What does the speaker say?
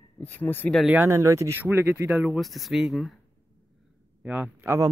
Ich muss wieder lernen, Leute, die Schule geht wieder los, deswegen. Ja, aber